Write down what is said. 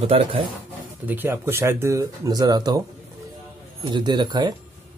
बता रखा है। तो देखिए आपको शायद नजर आता हो जो दे रखा है।